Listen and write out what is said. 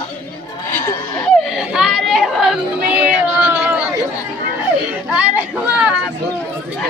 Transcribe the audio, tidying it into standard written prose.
अरे मम्मी, अरे बाबू।